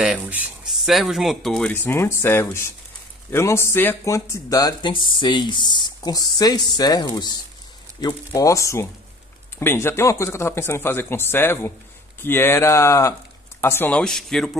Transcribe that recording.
Servos motores, muitos servos. Eu não sei a quantidade, tem 6. Com 6 servos, eu posso... Bem, já tem uma coisa que eu estava pensando em fazer com servo, que era acionar o isqueiro pro